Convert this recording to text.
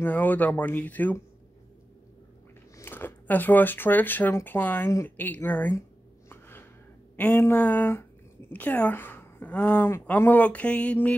Know that I'm on YouTube. As well as Twitch, I'm Klein 89. And, yeah, I'm okay me.